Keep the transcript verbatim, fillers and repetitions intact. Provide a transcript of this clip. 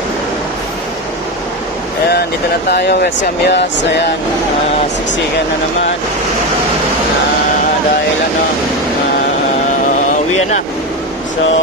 Ayan, dito na tayo, West Kamias. Ayan, uh, siksikan na naman. Uh, dahil ano, uh, uwi na. So,